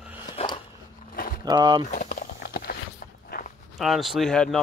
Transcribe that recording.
Honestly, had